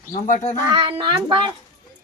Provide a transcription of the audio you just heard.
নাম্বারটা না। নাম্বার।